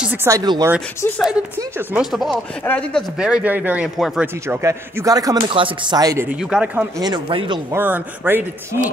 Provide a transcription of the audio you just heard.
She's excited to learn. She's excited to teach us, most of all. And I think that's very, very, very important for a teacher, okay? You got to come in the class excited. You got to come in ready to learn, ready to teach.